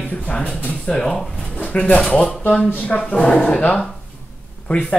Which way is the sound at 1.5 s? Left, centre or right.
Left.